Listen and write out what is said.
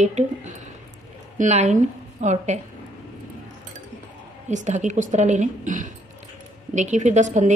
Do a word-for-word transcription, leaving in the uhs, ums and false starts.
Eight, nine और ten. इस धागे को इस तरह ले लें। देखिए फिर दस फंदे।